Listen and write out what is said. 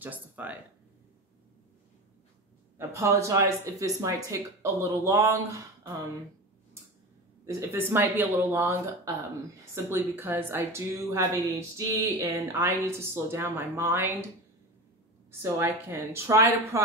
Justified. I apologize if this might take a little long. If this might be a little long, simply because I do have ADHD and I need to slow down my mind so I can try to